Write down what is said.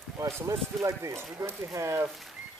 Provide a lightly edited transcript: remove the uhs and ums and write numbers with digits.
All right, so let's do like this. We're going to have